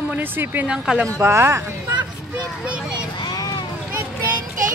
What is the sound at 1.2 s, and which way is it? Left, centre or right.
Speech, right.